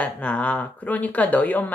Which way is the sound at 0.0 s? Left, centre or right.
Left.